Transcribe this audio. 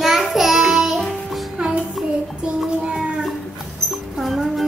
Hai.